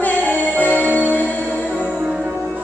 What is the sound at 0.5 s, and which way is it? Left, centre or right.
Music, right.